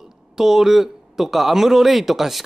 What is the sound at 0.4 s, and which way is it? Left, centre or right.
Speech, centre.